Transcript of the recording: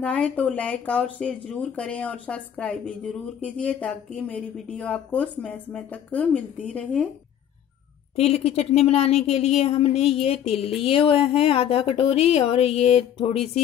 आए तो लाइक और शेयर जरूर करें और सब्सक्राइब भी जरूर कीजिए ताकि मेरी वीडियो आपको समय समय तक मिलती रहे। तिल की चटनी बनाने के लिए हमने ये तिल लिए हुए हैं आधा कटोरी और ये थोड़ी सी।